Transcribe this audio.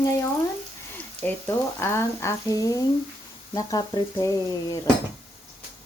Ngayon, ito ang aking naka-prepare.